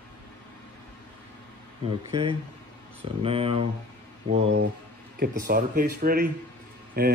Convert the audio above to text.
Okay, so now we'll get the solder paste ready.